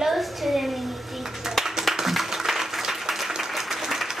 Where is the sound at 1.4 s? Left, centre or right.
Centre.